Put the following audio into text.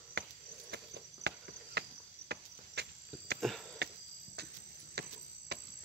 (no speech)